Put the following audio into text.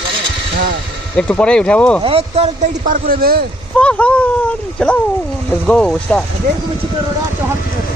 হ্যাঁ। একটু পরেই উঠাবো। এই তোর গাড়ি পার করে বে। পাহাড়, চলো, let's go, start. এরকম।